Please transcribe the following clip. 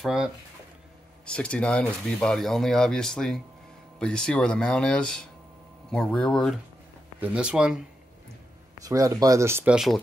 Front. 69 was V-body only, obviously, but you see where the mount is, more rearward than this one. So we had to buy this special